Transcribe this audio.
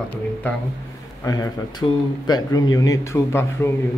Batu Lintang. I have a 2-bedroom unit, 2-bathroom unit.